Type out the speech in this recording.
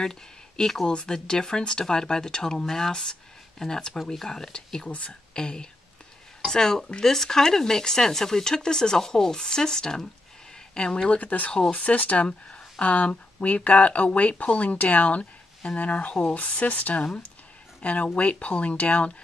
Equals the difference divided by the total mass, and that's where we got it, equals A. So this kind of makes sense. If we took this as a whole system and we look at this whole system, we've got a weight pulling down and then our whole system and a weight pulling down.